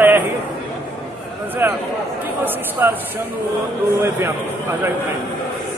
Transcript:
R. Zé, o que você está achando do evento Agile Training?